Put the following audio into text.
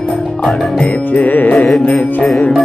আর নেচে নেচে।